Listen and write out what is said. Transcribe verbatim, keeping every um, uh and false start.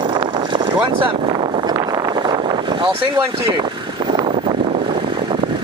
You want some? I'll send one to you.